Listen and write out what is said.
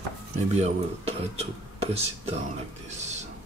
Maybe I will try to press it down like this.